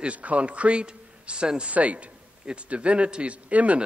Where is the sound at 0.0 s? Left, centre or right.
Right.